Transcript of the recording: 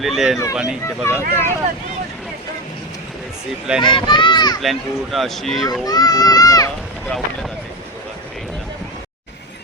आहे लोकांनी इथे बघा. झीप लाईन आहे. झीप लाईन पूर्ण अशी होऊन पूर्ण ग्राउंडला जाते. बघा, एंडला.